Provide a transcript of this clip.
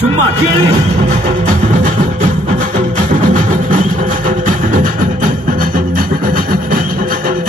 சும்மா கேளு.